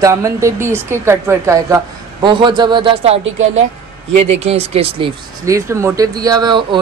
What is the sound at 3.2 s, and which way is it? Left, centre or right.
Speech, right.